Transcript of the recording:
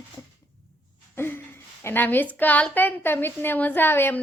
એના હિંચકો હાલતા ને તો મિતને મજા આવે એમ.